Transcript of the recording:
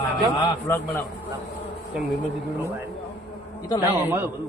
Blog બનાવો. કેમ નિર્મલજી જોડે? એ તો લઈ. અમારું બધું.